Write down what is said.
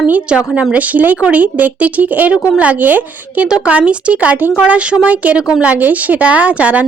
যখন আমরা সেলাই করি দেখতে ঠিক এরকম লাগে, কিন্তু কামিজটি কাটিং করার সময় কিরকম লাগে সেটা যারা